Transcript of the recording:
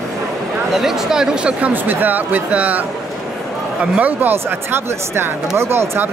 The Lynx 9 also comes with a tablet stand, a mobile tablet.